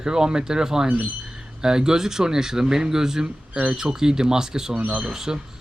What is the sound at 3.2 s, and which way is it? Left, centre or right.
Speech, right.